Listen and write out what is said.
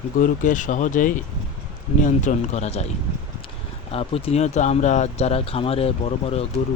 গরুকে সহজেই নিয়ন্ত্রণ করা যায়। প্রতিনিয়ত আমরা যারা খামারে বড় বড় গরু।